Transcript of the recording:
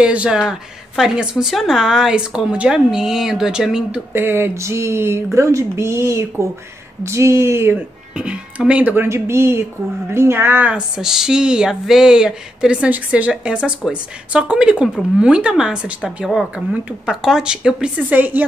Seja farinhas funcionais, como de amêndoa, de grão de bico, de amêndoa, grão de bico, linhaça, chia, aveia. Interessante que seja essas coisas. Só como ele comprou muita massa de tapioca, muito pacote, eu precisei ir.